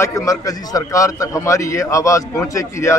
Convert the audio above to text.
कि मरकजी सरकार तक हमारी ये आवाज़ पहुँचे कि।